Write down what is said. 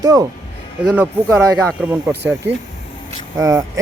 তো এজন্য পোকারা একে আক্রমণ করছে আর কি।